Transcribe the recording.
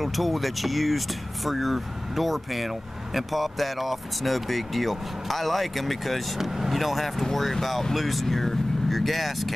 Tool that you used for your door panel and pop that off. It's no big deal. I like them because you don't have to worry about losing your gas cap.